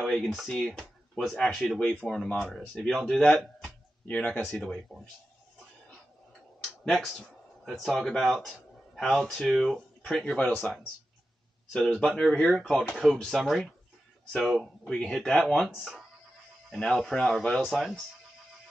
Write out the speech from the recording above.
Way you can see what's actually the waveform on the monitor is. If you don't do that, you're not going to see the waveforms. Next, let's talk about how to print your vital signs. So there's a button over here called Code Summary. So we can hit that once, and now print out our vital signs.